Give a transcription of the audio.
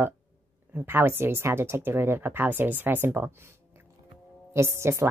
Power series, how to take derivative of power series is very simple. It's just